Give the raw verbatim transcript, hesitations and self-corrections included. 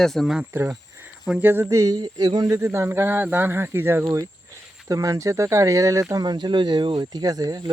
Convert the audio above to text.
আছে মাত্র। উনকে যদি এগুন যদি ধান কাটা ধান হাঁকি যাগই, তো মানুষে তো কাড়িয়ে লাইলে তো মানুষে লই যাইব, ঠিক আছে।